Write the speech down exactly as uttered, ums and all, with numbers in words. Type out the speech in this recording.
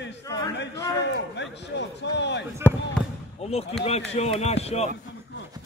Make sure, make sure, time. Unlucky Bradshaw, nice shot.